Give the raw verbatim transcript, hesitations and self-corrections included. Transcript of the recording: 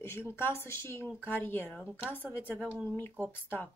Și în casă și în carieră. În casă veți avea un mic obstacol.